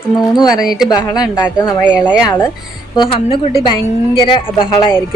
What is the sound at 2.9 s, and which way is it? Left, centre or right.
Speech, centre.